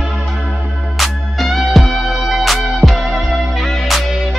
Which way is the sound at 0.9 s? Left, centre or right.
Centre.